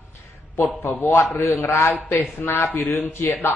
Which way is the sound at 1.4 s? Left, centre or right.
Left.